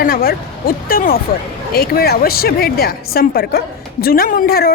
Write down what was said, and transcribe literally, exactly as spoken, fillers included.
उत्तम ऑफर. एक वेळ अवश्य भेट द्या. संपर्क: जुना मुंढा रोड.